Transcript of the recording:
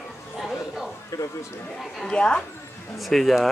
¿Ya? Sí, ya.